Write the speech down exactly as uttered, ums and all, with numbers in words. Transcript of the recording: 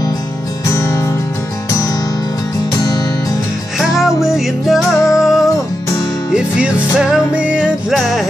How will you know if you found me at last?